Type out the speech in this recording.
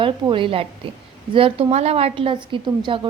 पोळी लाटते. जर तुम्हाला वाटलंच की तुमच्याकडून.